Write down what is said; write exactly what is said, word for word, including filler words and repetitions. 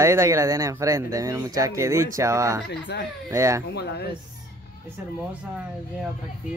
Ahorita que la tiene enfrente, miren muchacha, qué dicha va. Vea. ¿Cómo la ves? Pues, es hermosa, es bien atractiva.